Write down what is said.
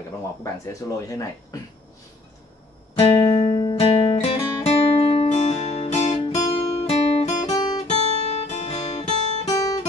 Một các bạn sẽ solo như thế này.